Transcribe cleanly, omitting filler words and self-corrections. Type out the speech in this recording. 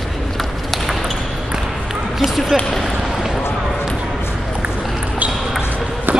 Qu'est-ce que tu fais?